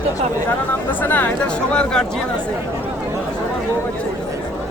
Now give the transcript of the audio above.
যারা নামতেছে না, এদের সবার গার্জিয়ান আছে, সবার বউ বাচ্চা।